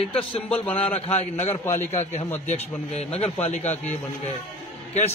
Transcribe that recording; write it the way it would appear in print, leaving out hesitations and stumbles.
Status symbol बना रखा है कि नगर पालिका के हम अध्यक्ष बन गए, नगर पालिका के ये बन गए। कैसे?